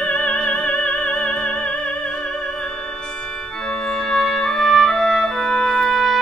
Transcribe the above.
(no speech)